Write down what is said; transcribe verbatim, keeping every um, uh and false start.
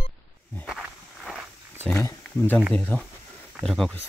네. 이제 문장대에서 내려가고 있습니다.